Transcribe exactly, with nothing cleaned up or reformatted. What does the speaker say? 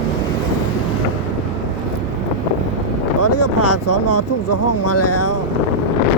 ตอนนี้ก็ผ่านสอนอทุ่งสะห้องมาแล้ว